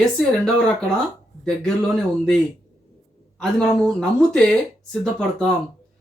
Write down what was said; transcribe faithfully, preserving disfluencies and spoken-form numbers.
యేసయ్య రెండవ రాకడ దగ్గరలోనే ఉంది. అది మనము నమ్మితే సిద్ధపడతాం.